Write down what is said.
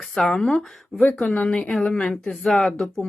Само виконані елементи за допомогою.